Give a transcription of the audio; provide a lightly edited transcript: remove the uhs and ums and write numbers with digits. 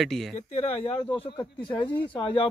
है। ये 13,231 है जी, शाहजहाँ।